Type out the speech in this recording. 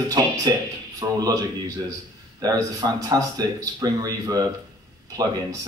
The top tip for all Logic users, there is a fantastic Spring Reverb plugin.